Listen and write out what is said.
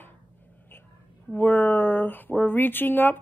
We're reaching up.